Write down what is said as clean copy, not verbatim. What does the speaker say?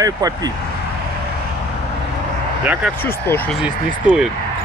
Попить. Я как чувствовал, что здесь не стоит.